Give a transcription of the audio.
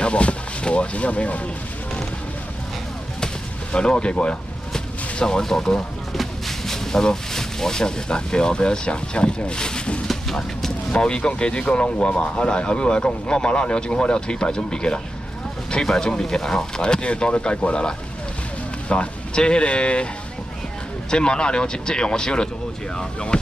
好无？无啊，真正没有。来，我过来啊，上阮大哥，大哥，我请者来，给后壁上请伊请伊。来，鲍鱼讲、鸡腿讲拢有啊嘛。啊来，后尾来讲，我麻辣牛筋发了，腿排准备起来，腿排准备起来吼。来，这个单要解决啦，来，来，这彼个，这麻辣牛筋，这用我烧就足好食啊，用我。